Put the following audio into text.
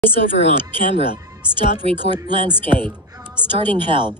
Voiceover on. Camera. Stop record. Landscape. Starting help.